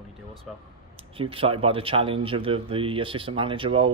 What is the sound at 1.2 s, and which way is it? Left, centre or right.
Speech, right.